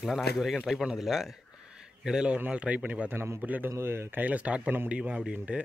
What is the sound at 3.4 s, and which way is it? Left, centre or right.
Speech, right.